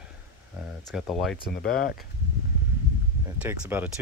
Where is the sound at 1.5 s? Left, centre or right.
Left.